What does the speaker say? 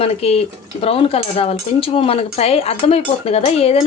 మనకి brown colour రావాలి. కొంచెము మనకి ఫ్రై అర్థమైపోతుంది కదా, ఏదైనా.